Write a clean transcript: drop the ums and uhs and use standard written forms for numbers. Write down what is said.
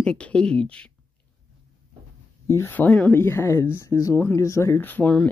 In a cage. He finally has his long-desired farm.